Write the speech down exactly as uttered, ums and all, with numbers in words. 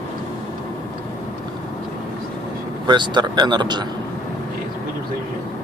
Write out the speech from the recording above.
Вестер Энерджи. Есть, будем заезжать.